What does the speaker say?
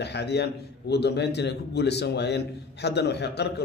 Dhexaadiyaan, ugu dambeyntiina ay ku guuleysan waayeen. Haddana waxay qarka.